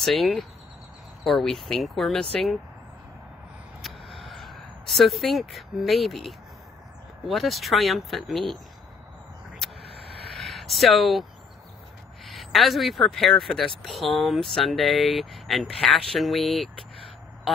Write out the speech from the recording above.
Missing, or we think we're missing. So think maybe, what does triumphant mean? So as we prepare for this Palm Sunday and Passion Week,